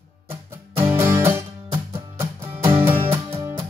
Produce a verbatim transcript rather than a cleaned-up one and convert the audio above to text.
(no speech)